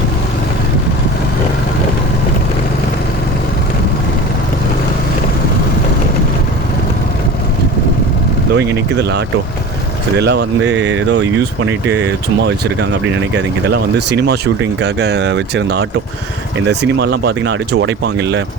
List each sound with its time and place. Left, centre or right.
8.5 s speech: right